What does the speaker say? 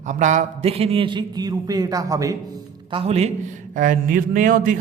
আমরা দেখে নিয়েছি কী রূপে এটা হবে। তাহলে নির্ণেয়।